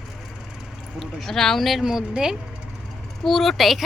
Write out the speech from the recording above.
রাউন্ডের মধ্যে পুরোটা।